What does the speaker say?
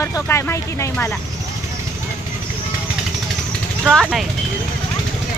करतो काय माहिती नाही मला. स्ट्रॉ नाही.